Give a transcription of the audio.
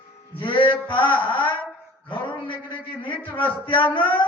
जे पाय घरून निघले की नीट रस्त्यानं.